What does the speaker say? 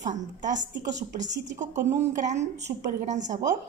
Fantástico, súper cítrico, con un gran, súper gran sabor.